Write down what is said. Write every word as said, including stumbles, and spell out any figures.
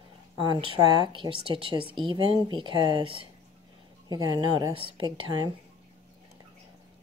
on track, your stitches even, because you're gonna notice big time.